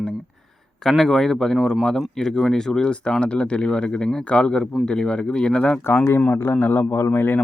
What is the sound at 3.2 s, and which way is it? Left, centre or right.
Speech, left.